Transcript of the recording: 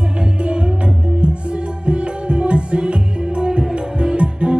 Sebuah musik.